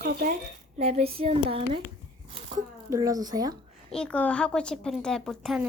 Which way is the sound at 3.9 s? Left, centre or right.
Centre.